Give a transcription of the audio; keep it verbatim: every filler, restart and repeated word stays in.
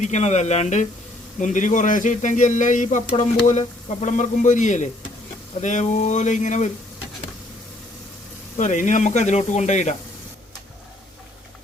ഇരിക്കണത്. അല്ലാണ്ട് മുന്തിരി കുറേശ്ശെ ഇട്ടെങ്കിൽ എല്ലാം ഈ പപ്പടം പോലെ, പപ്പടം വറക്കുമ്പോൾ ഇരിയല്ലേ, അതേപോലെ ഇങ്ങനെ വരും. പോരെ? ഇനി നമുക്ക് അതിലോട്ട് കൊണ്ടുപോയി ഇടാം.